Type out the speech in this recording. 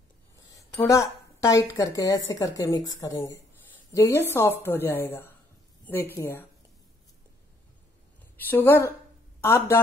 थोड़ा टाइट करके ऐसे करके मिक्स करेंगे जो ये सॉफ्ट हो जाएगा। देखिए आप, शुगर आप डाल।